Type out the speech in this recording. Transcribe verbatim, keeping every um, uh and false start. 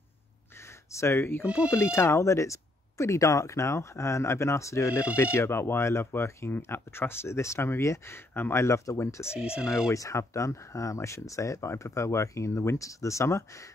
So you can probably tell that it's pretty dark now, and I've been asked to do a little video about why I love working at the Trust at this time of year. Um, I love the winter season, I always have done. Um, I shouldn't say it, but I prefer working in the winter to the summer.